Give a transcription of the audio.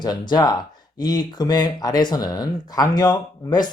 전자 이 금액 아래서는 강력 매수.